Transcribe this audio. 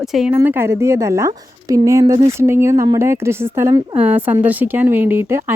ചെയ്യണമെന്ന് കരുതിയതല്ല. പിന്നെ എന്താണെന്ന് വെച്ചിട്ടുണ്ടെങ്കിൽ നമ്മുടെ കൃഷിസ്ഥലം സന്ദർശിക്കാൻ വേണ്ടിയിട്ട്.